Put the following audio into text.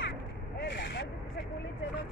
Έλα, βάλτε τη σακουλίτσα εδώ.